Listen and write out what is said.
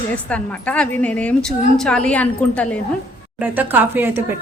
చేస్తాను అనమాట. అవి నేనేం చూపించాలి అనుకుంటలేను. ఇప్పుడైతే కాఫీ అయితే.